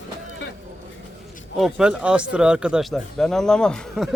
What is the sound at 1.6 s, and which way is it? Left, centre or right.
Speech, centre.